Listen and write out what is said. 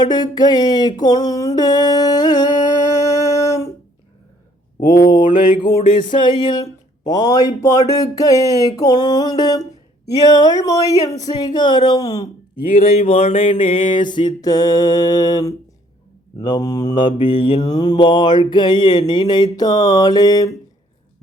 படுக்கை கொண்டு, ஓலை குடிசையில் பாய்படுக்கை கொண்டு ஏழ்மையின் சிகரம் இறைவனை நேசித்த நம் நபியின் வாழ்க்கையை நினைத்தாலே.